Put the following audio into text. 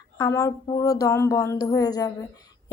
আমার পুরো দম বন্ধ হয়ে যাবে।